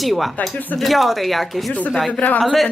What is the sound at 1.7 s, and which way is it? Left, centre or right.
Speech, left.